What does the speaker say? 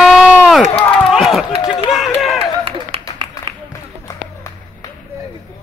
¡Gol!